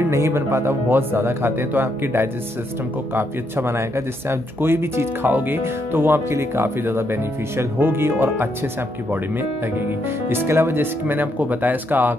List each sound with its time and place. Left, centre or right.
0.1 s speech: right
10.3 s speech: right